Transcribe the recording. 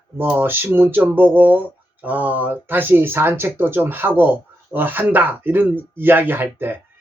뭐 신문 좀 보고 다시 산책도 좀 하고 한다 이런 이야기 할 때.